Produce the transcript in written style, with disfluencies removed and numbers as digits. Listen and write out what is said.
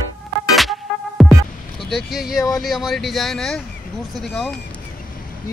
तो देखिए ये वाली हमारी डिज़ाइन है, दूर से दिखाओ।